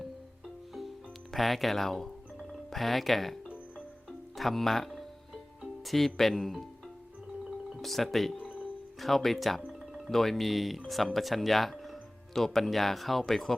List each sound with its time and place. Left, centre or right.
0.0 s music: centre
4.4 s music: centre
6.1 s speech: centre
7.7 s speech: centre